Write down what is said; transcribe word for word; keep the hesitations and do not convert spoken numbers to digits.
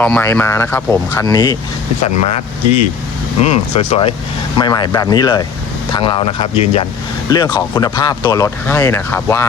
ไมล์มานะครับผมคันนี้นิสสันมาร์ช E อืมสวยๆ ใหม่ๆ แบบนี้เลย ทางเรานะครับยืนยันเรื่องของคุณภาพตัวรถให้นะครับว่า